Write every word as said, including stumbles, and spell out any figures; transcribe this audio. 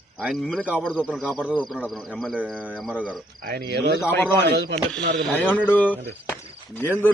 ఆయన మిమ్మల్ని కాపాడుతున్నాడు, కాపాడుతూ చూస్తున్నాడు అతను ఎమ్మెల్యే ఎంఆర్ఓ గారు. ఆయన ఏ రోజు కాపాడదామని. రోజు పంపిస్తున్నారు కదా. ఆయన ఏమన్నాడు? ఏం?